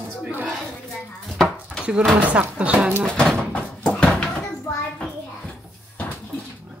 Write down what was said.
It's bigger. Siguro mas sakto siya, no? The Barbie house.